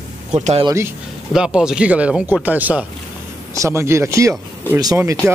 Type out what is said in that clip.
Cortar ela ali. Vou dar uma pausa aqui, galera. Vamos cortar essa mangueira aqui, ó. O Ersão vai meter